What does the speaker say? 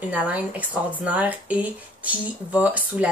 Une haleine extraordinaire et qui va soulager.